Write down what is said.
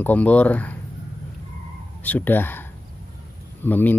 Kombor sudah meminta.